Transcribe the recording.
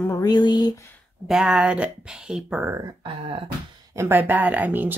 Really bad paper. And by bad, I mean